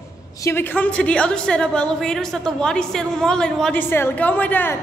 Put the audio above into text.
Here we come to the other set of elevators at the Wadi Sail Mall in Wadi Sail. Go, my dad!